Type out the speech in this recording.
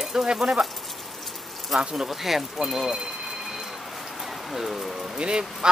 Itu handphonenya, Pak. Langsung dapat handphone, oh. Ini.